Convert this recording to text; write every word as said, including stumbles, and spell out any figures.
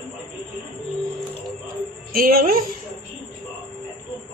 এইভাবে।